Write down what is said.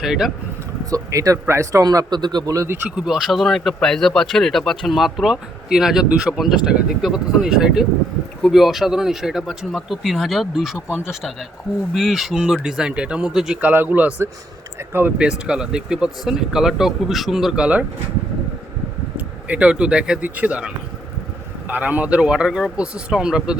শাড়িটা। সো এটার প্রাইসটাও আমরা আপনাদেরকে বলে দিচ্ছি, খুবই অসাধারণ একটা প্রাইসে পাচ্ছেন। এটা পাচ্ছেন মাত্র 3250 টাকা। দেখতে পাচ্ছেন এই শাড়িটি খুবই অসাধারণ। এই শাড়িটা পাচ্ছেন মাত্র 3250 টাকায়। খুবই সুন্দর ডিজাইনটা। এটার মধ্যে যে কালারগুলো আছে, একটা হবে পেস্ট কালার, দেখতে পাচ্ছেন এই কালারটাও খুবই সুন্দর কালার। এটাও একটু দেখা দিচ্ছি, দাঁড়ানো। আর আমাদের অর্ডার করার প্রসেসটাও আমরা আপনাদের